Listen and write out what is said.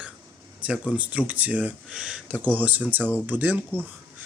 Ця конструкція такого свинцевого будинку.